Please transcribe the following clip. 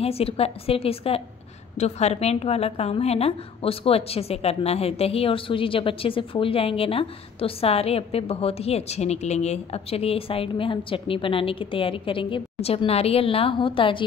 है। सिर्फ इसका जो फर्मेंट वाला काम है ना, उसको अच्छे से करना है। दही और सूजी जब अच्छे से फूल जाएंगे ना तो सारे अप्पे बहुत ही अच्छे निकलेंगे। अब चलिए साइड में हम चटनी बनाने की तैयारी करेंगे। जब नारियल ना हो, ताज़ी।